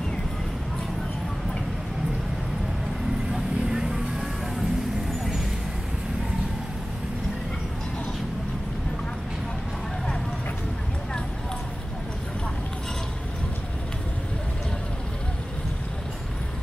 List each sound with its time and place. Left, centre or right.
3.3 s vehicle: centre